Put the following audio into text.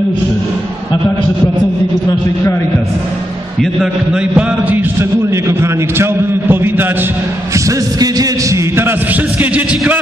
A także pracowników naszej Caritas. Jednak najbardziej szczególnie, kochani, chciałbym powitać wszystkie dzieci. I teraz wszystkie dzieci.